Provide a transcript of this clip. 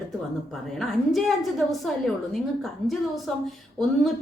അടുത്ത് വന്ന് പറയണം. 5 ദിവസമല്ലേ ഉള്ളൂ, നിങ്ങൾക്ക് 5 ദിവസം ഒന്ന്.